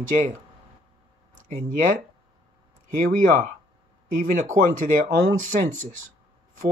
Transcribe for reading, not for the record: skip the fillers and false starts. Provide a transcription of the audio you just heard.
Jail. And yet, here we are, even according to their own census,